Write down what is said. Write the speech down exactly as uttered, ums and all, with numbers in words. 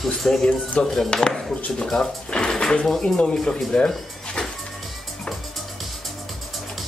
Puste, więc dotrę go skurczybyka. Wezmę inną mikrofibrę.